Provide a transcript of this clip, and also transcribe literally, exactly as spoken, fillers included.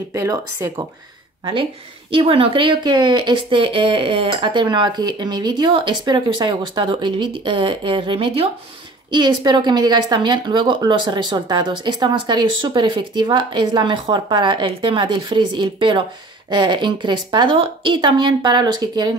Pelo seco, ¿vale? Y bueno, creo que este eh, eh, ha terminado aquí en mi vídeo. Espero que os haya gustado el, eh, el remedio y espero que me digáis también luego los resultados. Esta mascarilla es súper efectiva, es la mejor para el tema del frizz y el pelo eh, encrespado y también para los que quieren.